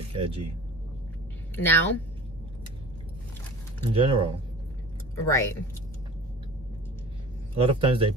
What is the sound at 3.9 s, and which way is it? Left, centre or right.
Speech, centre.